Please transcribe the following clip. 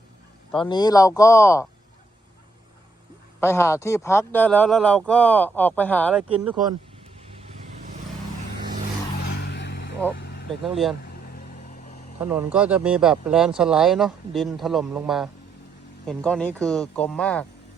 ตอนนี้เราก็ ไปหาที่พักได้แล้ว แล้วเราก็ออกไปหาอะไรกินทุกคน โอ้เด็กนักเรียน ถนนก็จะมีแบบ landslide เนาะดินถล่มลงมา เห็นก้อนนี้คือกลมมาก